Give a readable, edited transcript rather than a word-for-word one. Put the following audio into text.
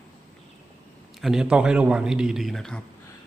อันนี้ต้องให้ระวังให้ดีๆนะครับ